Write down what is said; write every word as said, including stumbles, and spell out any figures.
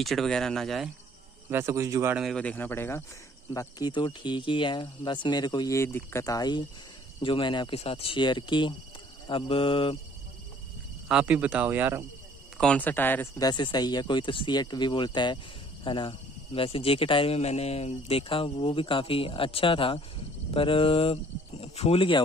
कीचड़ वगैरह ना जाए, वैसे कुछ जुगाड़ मेरे को देखना पड़ेगा। बाकी तो ठीक ही है, बस मेरे को ये दिक्कत आई जो मैंने आपके साथ शेयर की। अब आप ही बताओ यार कौन सा टायर वैसे सही है। कोई तो सीएट भी बोलता है, है ना। वैसे जेके टायर में मैंने देखा वो भी काफ़ी अच्छा था, पर फूल गया।